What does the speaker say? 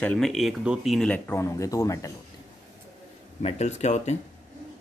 Shell में 1, 2, 3 electron होंगे तो वो मेटल होते हैं। मेटल्स क्या होते हैं?